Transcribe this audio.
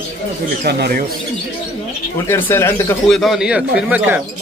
هادو les canarios. والارسال عندك أخويا داني ياك في المكان.